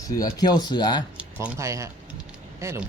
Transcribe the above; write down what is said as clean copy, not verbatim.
เสือเขี้ยวเสือ ของใครฮะ เอ้หลวง